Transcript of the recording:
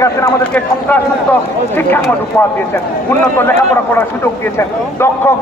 হাসিনা আমাদেরকে সন্ত্রাসমুক্ত শিক্ষাঙ্গন উপহার দিয়েছেন, উন্নত লেখাপড়া করার সুযোগ দিয়েছেন, দক্ষ।